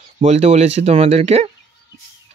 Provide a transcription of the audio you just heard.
বলতে বলেছে তোমাদেরকে।